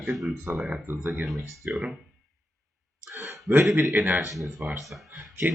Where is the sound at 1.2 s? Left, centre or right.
Centre.